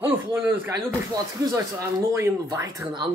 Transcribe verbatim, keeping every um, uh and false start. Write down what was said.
Hallo Freunde des geilen Autosports, grüße euch zu einem neuen weiteren